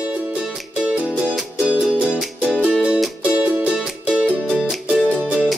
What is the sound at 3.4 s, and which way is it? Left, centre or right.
Music, right.